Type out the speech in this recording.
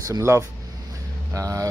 Some love.